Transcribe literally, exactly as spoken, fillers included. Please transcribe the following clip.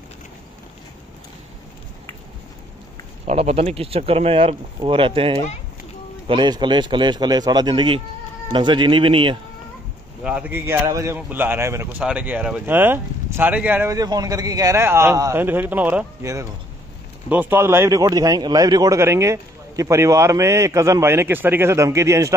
साला पता नहीं किस चक्कर में यार वो रहते हैं, कलेश कलेश कलेश कलेश, साला जिंदगी ढंग से जीनी भी नहीं है। रात के ग्यारह बजे बुला रहा है मेरे को, साढ़े ग्यारह बजे। हैं? साढ़े ग्यारह बजे फोन करके कह रहा है आ, टाइम दिखा कितना हो रहा है। ये देखो। दोस्तों आज लाइव रिकॉर्ड दिखाएंगे, लाइव रिकॉर्ड करेंगे कि परिवार में एक कजन भाई ने किस तरीके से धमकी दी इंस्टा।